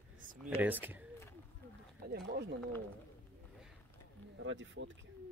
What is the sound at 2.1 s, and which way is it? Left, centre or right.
Speech, right.